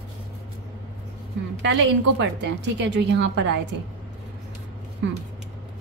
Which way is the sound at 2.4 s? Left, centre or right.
Right.